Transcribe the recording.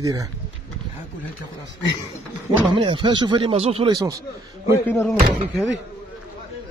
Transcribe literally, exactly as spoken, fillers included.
يديرها. ها قولها انت خلاص. والله ما نعرف. شوف هذه مازوت ولا essence؟ وين كاينه رونو فيك هذه؟